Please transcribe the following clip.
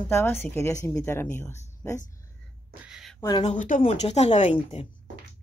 Si querías invitar amigos, ¿ves? Bueno, nos gustó mucho. Esta es la 20.